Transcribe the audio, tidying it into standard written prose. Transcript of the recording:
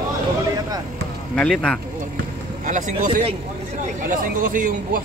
Nalit ha. Alas 5 kasi. Alas 5 kasi yung buwas.